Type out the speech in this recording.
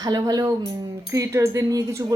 ভালো ভালো ক্রিয়েটরদের নিয়ে কিছু।